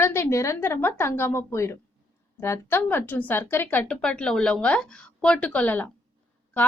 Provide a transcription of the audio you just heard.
குழந்தை நிரந்தரமா தங்காம போயிடும். ரத்தம் மற்றும் சர்க்கரை கட்டுப்பாட்டுல உள்ளவங்க போட்டுக்கொள்ளலாம்.